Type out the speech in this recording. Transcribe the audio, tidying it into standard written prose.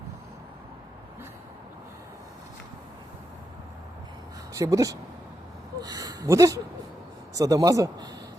Ще будеш? Будеш? Садомаза?